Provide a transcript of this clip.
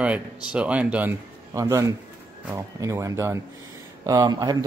Alright, so I am done. I'm done. Well, anyway, I'm done. I haven't